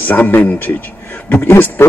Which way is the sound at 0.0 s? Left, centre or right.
Left.